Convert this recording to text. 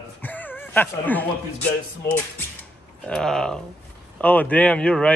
I don't know what these guys smoke. Oh, damn, you're right.